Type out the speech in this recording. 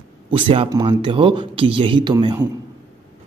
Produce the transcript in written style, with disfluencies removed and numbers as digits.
उसे आप मानते हो कि यही तो मैं हूं।